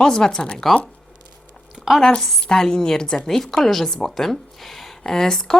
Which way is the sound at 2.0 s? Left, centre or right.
Centre.